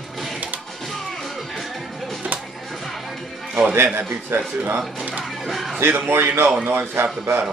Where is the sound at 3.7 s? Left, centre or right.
Right.